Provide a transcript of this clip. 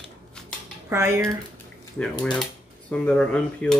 Prior. Yeah, we have some that are unpeeled.